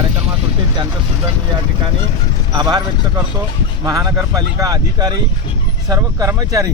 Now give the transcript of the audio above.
कार्यक्रमात होते, त्यांचंसुद्धा मी या ठिकाणी आभार व्यक्त करतो. महानगरपालिका अधिकारी, सर्व कर्मचारी.